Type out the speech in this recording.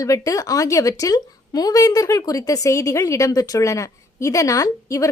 கல்வெட்டு ஆகியவற்றில் மூவேந்தர்கள் குறித்த செய்திகள் இடம்பெற்றுள்ளன. இதனால் இவர்.